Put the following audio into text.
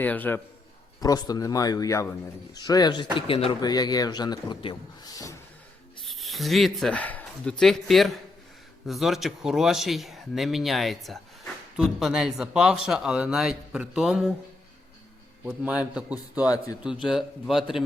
Я вже просто не маю уявлення. Що я вже стільки не робив, як я вже не крутив. Звідси до цих пір зазорчик хороший, не міняється. Тут панель запавша, але навіть при тому от маємо таку ситуацію. Тут вже 2-3.